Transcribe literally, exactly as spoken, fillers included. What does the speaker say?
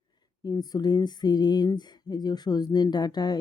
Insulin, syringe, এই যে সজনের ডাঁটা।